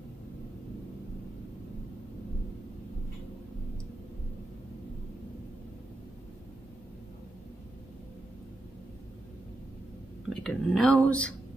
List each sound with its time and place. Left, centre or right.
10.3 s speech: centre